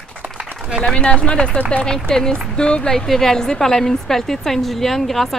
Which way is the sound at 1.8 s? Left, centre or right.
Centre.